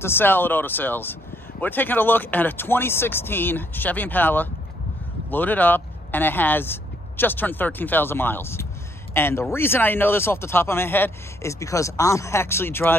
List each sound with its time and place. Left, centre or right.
0.0 s speech: centre